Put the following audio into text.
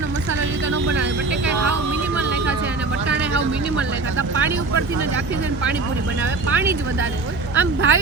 મસાલો રીતે ન બનાવે. બટેકા હાવ મિનિમલ નાખ્યા છે અને વટાણે હાવ મિનિમલ નાખ્યા હતા. પાણી ઉપરથી જ આખી છે ને પાણીપુરી બનાવે, પાણી જ વધારે હોય. આમ ભાવી.